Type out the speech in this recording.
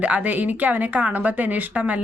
അതെ, എനിക്ക് അവനെ കാണുമ്പോൾ തന്നെ ഇഷ്ടമല്ല.